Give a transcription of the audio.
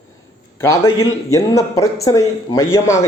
கதையில் என்ன பிரச்சனை மையமாக